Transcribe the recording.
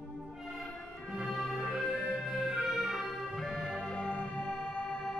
(no speech)